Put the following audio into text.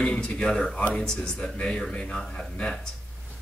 Bringing together audiences that may or may not have met.